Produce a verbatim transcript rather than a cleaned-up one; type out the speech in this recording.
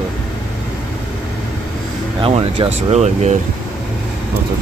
That one adjusts really good.